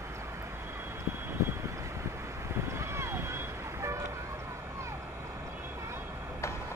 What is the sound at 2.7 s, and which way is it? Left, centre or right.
Vehicle, right.